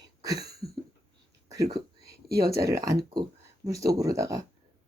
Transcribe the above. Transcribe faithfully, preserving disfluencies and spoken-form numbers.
그, 그리고 이 여자를 안고 물속으로다가.